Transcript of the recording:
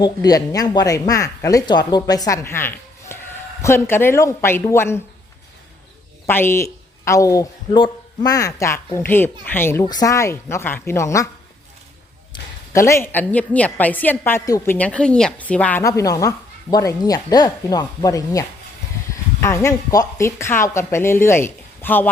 6 เดือนยังบ่ได้มา ก็เลยจอดรถไว้ชั้น 5 เพิ่นก็ได้ลงไปด่วน ไปเอารถมาจากกรุงเทพฯ ให้ลูกชายเนาะค่ะ พี่น้องเนาะ ก็เลยอันเงียบๆ ไป เซียนป่าติ้วเป็นหยังคือเงียบสิว่าเนาะพี่น้องเนาะ บ่ได้เงียบเด้อพี่น้อง บ่ได้เงียบ ยังเกาะติดข่าวกันไปเรื่อยๆ เพราะว